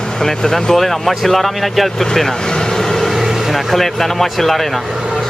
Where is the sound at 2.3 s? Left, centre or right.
Centre.